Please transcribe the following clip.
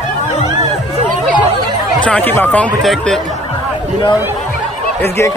I'm trying to keep my phone protected. You know, it's getting